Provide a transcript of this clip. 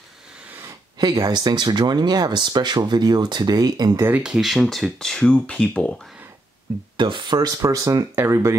Hey guys, thanks for joining me. I have a special video today in dedication to two people. The first person, everybody